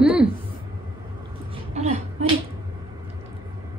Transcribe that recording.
Udah, mari.